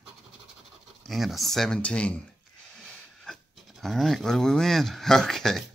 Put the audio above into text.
And a 17. All right, what do we win? Okay.